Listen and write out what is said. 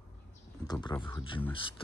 Dobra, wychodzimy z